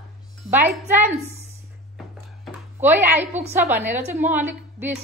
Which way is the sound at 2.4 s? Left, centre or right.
Centre.